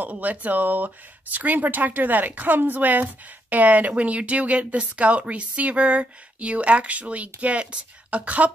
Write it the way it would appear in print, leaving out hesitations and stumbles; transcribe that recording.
Little screen protector that it comes with. And when you do get the Skout receiver, you actually get a cup.